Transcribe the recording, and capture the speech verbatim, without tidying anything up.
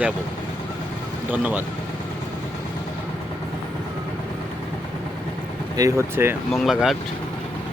যাব। ধন্যবাদ। এই হচ্ছে মংলাঘাট।